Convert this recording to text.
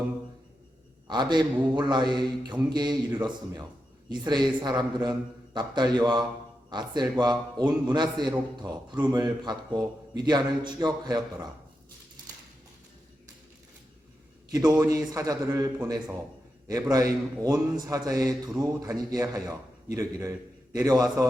아벨므홀라의 경계에 이르렀으며 이스라엘 사람들은 납달리와 아셀과 온 므낫세로부터 부름을 받고 미디안을 추격하였더라. 기드온이 사자들을 보내서 에브라임 온 사자에 두루 다니게 하여 이르기를 내려와서.